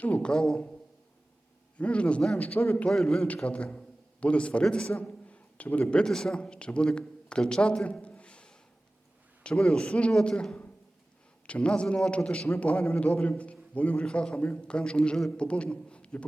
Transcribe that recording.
Чи лукаво. І ми вже не знаємо, що від тої людини чекати. Буде сваритися, чи буде битися, чи буде кричати, чи буде осуджувати, чи нас звинувачувати, що ми погані, вони добрі, бо вони в гріхах, а ми кажемо, що вони жили побожно і.